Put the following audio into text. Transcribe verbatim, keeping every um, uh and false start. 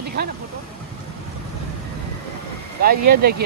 दिखा ना photo. Guys ये देखिए।